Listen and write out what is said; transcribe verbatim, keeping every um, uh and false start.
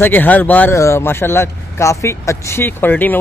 कि हर बार माशाल्लाह काफ़ी अच्छी क्वालिटी में।